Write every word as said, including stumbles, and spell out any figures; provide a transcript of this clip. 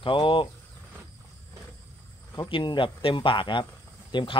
เขา เขากินแบบเต็มปากนะครับ เต็มค